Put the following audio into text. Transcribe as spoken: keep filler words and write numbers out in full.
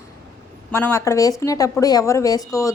మనం అక్కడ వేసుకునేటప్పుడు ఎవరు వేసుకోవద్దు.